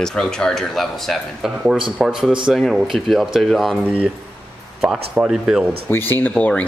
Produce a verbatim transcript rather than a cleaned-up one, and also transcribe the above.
ProCharger level seven. Order some parts for this thing and we'll keep you updated on the Fox body build. We've seen the boring.